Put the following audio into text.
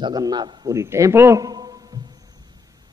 Jagannath Puri temple.